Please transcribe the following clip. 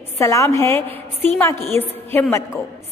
सलाम है सीमा की इस हिम्मत को।